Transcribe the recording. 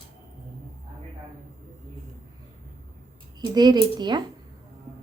ಇದೇ ರೀತಿಯ.